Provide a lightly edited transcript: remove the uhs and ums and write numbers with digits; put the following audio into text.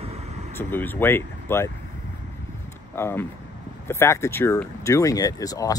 to lose weight. But the fact that you're doing it is awesome.